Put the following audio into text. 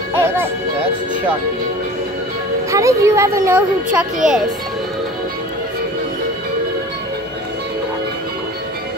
That's Chucky. How did you ever know who Chucky is?